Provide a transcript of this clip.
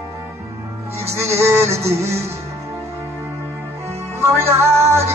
Их звенели ты, но меня.